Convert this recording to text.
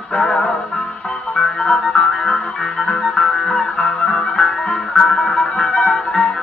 Down.